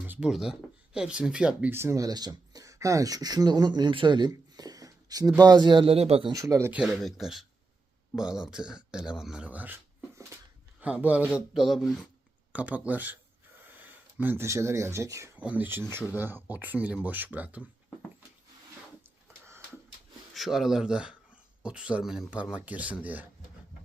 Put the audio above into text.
Burada. Hepsinin fiyat bilgisini paylaşacağım. Ha, şunu da unutmayayım söyleyeyim. Şimdi bazı yerlere bakın, şuralarda kelebekler, bağlantı elemanları var. Ha, bu arada dolabın kapaklar, menteşeler gelecek. Onun için şurada 30 milim boşluk bıraktım. Şu aralarda 30'ar milim parmak girsin diye.